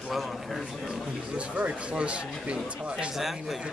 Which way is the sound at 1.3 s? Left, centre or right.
Right.